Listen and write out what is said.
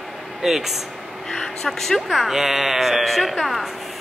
Eggs. Shakshuka. Yeah. Shakshuka.